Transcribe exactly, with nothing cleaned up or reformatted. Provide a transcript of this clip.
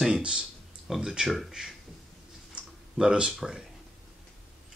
Saints of the Church. Let us pray.